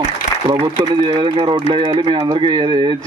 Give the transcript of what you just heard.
ప్రభుత్వం నుంచి ఏ విధంగా రోడ్లు వేయాలి, మీ అందరికీ ఏ